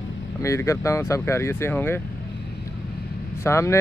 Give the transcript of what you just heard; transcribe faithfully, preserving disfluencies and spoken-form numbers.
उम्मीद करता हूँ सब खैरियत से होंगे। सामने।